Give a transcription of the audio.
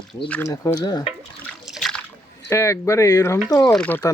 বুঝবি না খোঁজা। একবারে এরকম তো ওর কথা।